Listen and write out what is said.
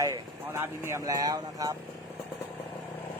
หม้อน้ำพรีเมียมแล้วนะครับ